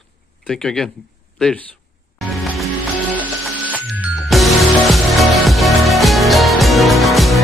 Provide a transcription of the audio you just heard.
Thank you again. Laters.